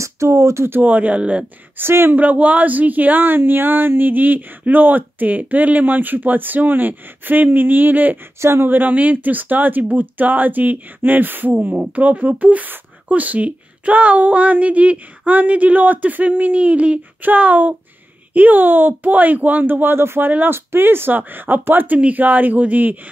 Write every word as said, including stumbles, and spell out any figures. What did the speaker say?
Questo tutorial. Sembra quasi che anni e anni di lotte per l'emancipazione femminile siano veramente stati buttati nel fumo, proprio puff, così. Ciao anni di, anni di lotte femminili, ciao! Io poi quando vado a fare la spesa, a parte mi carico di